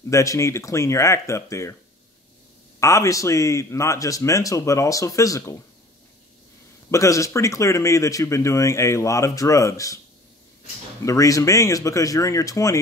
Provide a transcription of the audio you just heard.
That you need to clean your act up there. Obviously, not just mental, but also physical. Because it's pretty clear to me that you've been doing a lot of drugs. The reason being is because you're in your 20s.